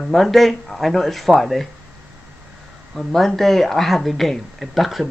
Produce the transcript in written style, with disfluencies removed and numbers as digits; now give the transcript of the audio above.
Monday, I know it's Friday. On Monday, I have a game, a Bucks.